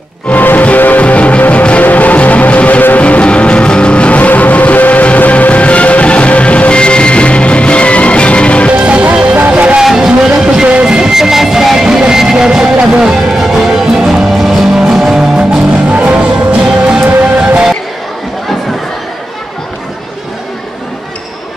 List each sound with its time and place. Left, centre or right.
0.3 s music: left
1.0 s music: left
8.8 s music: right
10.0 s music: centre
16.1 s music: right